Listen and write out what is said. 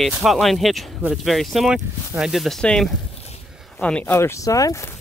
Tautline hitch, but it's very similar. And I did the same on the other side.